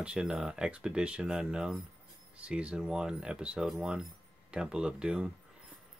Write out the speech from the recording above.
Watching Expedition Unknown, Season 1, Episode 1, Temple of Doom.